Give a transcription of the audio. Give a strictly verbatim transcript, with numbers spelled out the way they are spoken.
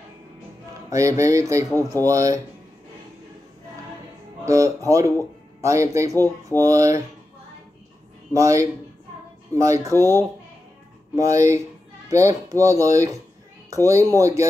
I am very thankful for the hard. I am thankful for my my cool, my best brother, Clay Morgan.